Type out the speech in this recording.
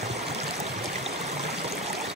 (no speech)